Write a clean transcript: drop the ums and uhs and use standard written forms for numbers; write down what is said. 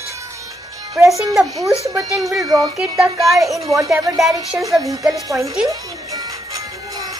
Pressing the boost button will rocket the car in whatever directions the vehicle is pointing.